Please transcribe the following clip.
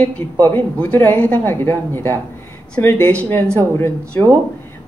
비법인 무드라에 해당하기도 합니다. 숨을 내쉬면서 오른쪽.